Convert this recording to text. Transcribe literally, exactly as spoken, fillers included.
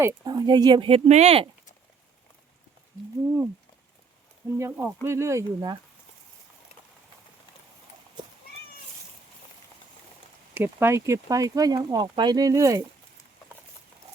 อ้าวอย่าเหยียบเห็ดแม่ อืม มันยังออกเรื่อยๆอยู่นะ เก็บไปเก็บไปก็ยังออกไปเรื่อยๆ